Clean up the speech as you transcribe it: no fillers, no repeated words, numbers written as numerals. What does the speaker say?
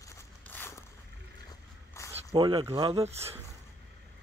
Spolja gladac.